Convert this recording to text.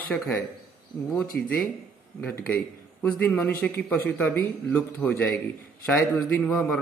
है, वो चीजें घट गई। उस दिन मनुष्य की पशुता भी लुप्त हो जाएगी। शायद उस दिन वह।